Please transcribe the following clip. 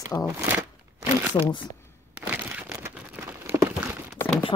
Of pencils. So I'm trying.